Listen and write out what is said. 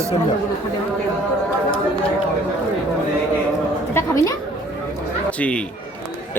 এটা খাবি না? জি।